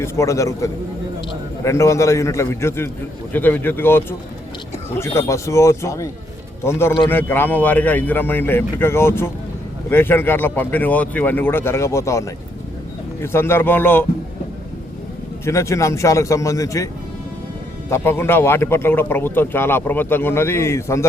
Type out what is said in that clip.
తీసుకోవడం జరుగుతుంది. 200 యూనిట్ల విద్యుత్, ఉచిత విద్యుత్ కావచ్చు, ఉచిత బస్సు కావచ్చు, తొందరలోనే గ్రామ వారీగా ఇందిరమ్మ ఇండ్ల ఎంపిక కావచ్చు, రేషన్ కార్డుల పంపిణీ కావచ్చు, ఇవన్నీ కూడా జరగబోతూ ఉన్నాయి. ఈ సందర్భంలో చిన్న చిన్న అంశాలకు సంబంధించి తప్పకుండా వాటి పట్ల కూడా ప్రభుత్వం చాలా అప్రమత్తంగా ఉన్నది. ఈ సందర్భ.